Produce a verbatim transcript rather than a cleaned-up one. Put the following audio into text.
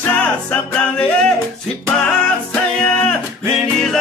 Cachaça pra ver se passa e ameniza.